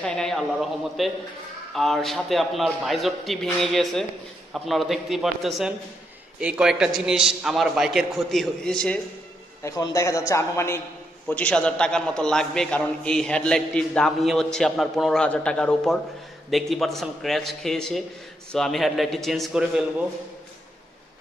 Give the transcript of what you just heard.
নাই আল্লাহর রহমতে। আর সাথে আপনার ভাইজরটি ভেঙে গেছে, আপনারা দেখতেই পারতেছেন। এই কয়েকটা জিনিস আমার বাইকের ক্ষতি হয়েছে। এখন দেখা যাচ্ছে আনুমানিক 25,000 টাকার মতো লাগবে, কারণ এই হেডলাইটটির দামই হচ্ছে আপনার 15,000 টাকার উপর। দেখতেই পারতেছেন ক্র্যাচ খেয়েছে। সো আমি হেডলাইটটি চেঞ্জ করে ফেলবো।